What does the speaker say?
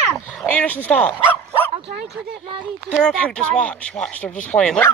Anderson, stop. I'm trying to get Maddie to They're okay. Just watch. Watch. They're just playing. Let them.